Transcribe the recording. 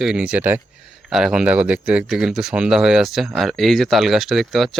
ওই নিচেটায়। আর এখন দেখো দেখতে দেখতে কিন্তু সন্ধ্যা হয়ে আসছে। আর এই যে তাল গাছটা দেখতে পাচ্ছ,